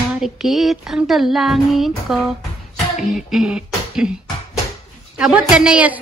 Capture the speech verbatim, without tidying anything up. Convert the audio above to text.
Marikit ang dalangin ko. Abot ka na.